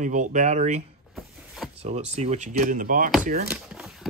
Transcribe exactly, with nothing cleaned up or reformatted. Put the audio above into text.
Volt battery. So let's see what you get in the box here.